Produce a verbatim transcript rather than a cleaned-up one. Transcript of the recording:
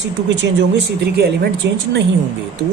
सी to के change होंगे, सी three के एलिमेंट चेंज नहीं होंगे। तो।